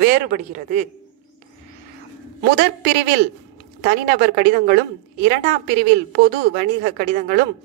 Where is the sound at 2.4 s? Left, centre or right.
Right.